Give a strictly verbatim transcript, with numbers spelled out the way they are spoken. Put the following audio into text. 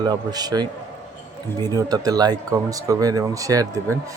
অবশ্যই ভিডিওটাতে like, comments করবেন এবং শেয়ার দিবেন।